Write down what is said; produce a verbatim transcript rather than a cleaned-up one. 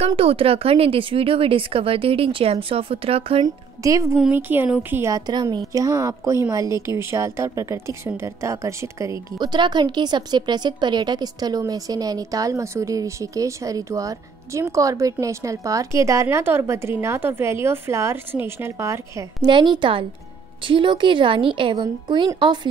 Welcome to Uttarakhand. In this video we discover the hidden gems of Uttarakhand. देवभूमि की अनोखी यात्रा में यहाँ आपको हिमालय की विशालता और प्राकृतिक सुंदरता आकर्षित करेगी। उत्तराखंड की सबसे प्रसिद्ध पर्यटक स्थलों में से Nainital, Mussoorie, Rishikesh, Haridwar, Jim Corbett national park, Kedarnath और बद्रीनाथ और valley of flowers national park है। नैनीताल झीलों की रानी एवं क्वीन ऑफ।